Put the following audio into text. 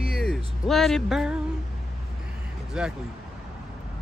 Is. Let it burn. Exactly.